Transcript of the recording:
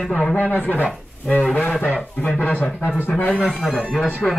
ントもございますけど、いろいろとイベント列車企画してまいりますので、よろしくお願い。